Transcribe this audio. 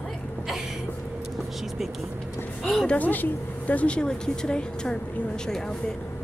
She's picky. But doesn't she look cute today? Turn, you want to show your outfit?